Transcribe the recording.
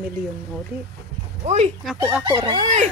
Milyon o di. Uy! Ako ra.